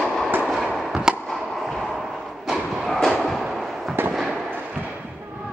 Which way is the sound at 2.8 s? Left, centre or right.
Centre.